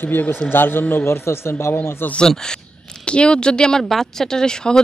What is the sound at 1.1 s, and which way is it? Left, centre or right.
Speech, left.